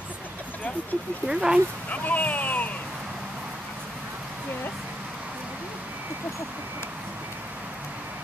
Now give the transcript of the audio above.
You're fine. Come on! Yes.